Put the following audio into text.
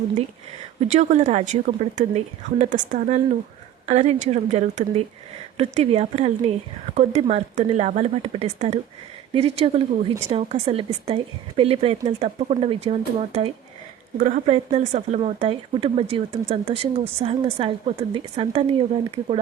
ఉంది. ఉద్యోగుల రాజయోగం పడుతుంది. ఉన్నత స్థానాలను అలరించడం జరుగుతుంది. వృత్తి వ్యాపారాలని కొద్ది మార్పుతోనే లాభాల బాట పెట్టేస్తారు. నిరుద్యోగులకు ఊహించిన అవకాశాలు లభిస్తాయి. పెళ్లి ప్రయత్నాలు తప్పకుండా విజయవంతమవుతాయి. గృహ ప్రయత్నాలు సఫలమవుతాయి. కుటుంబ జీవితం సంతోషంగా ఉత్సాహంగా సాగిపోతుంది. సంతాన యోగానికి కూడా.